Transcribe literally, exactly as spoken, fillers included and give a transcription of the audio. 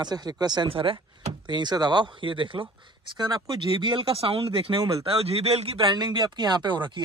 से request sensor है तो यहीं से दबाओ, ये देख लो। इसके अंदर आपको जे बी एल का साउंड देखने को मिलता है और जे बी एल की ब्रांडिंग भी आपकी यहाँ पे हो रखी है।